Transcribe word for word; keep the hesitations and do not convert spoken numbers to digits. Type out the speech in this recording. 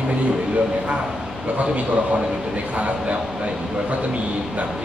ไม่ได้อยู่ในเรื่องเนี้ย อ่า แล้วก็จะมีตัวละครอื่นๆในคลาสแล้วอะไรอย่างนี้ด้วยก็จะมีหนัง